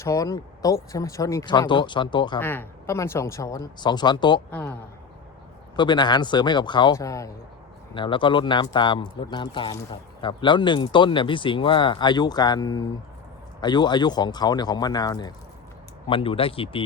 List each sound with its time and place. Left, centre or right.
0.0 s speech: centre
2.4 s speech: centre
5.7 s speech: centre